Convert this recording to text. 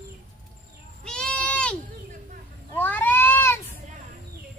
Pink, orange.